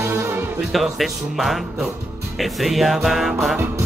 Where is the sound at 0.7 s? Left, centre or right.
Centre.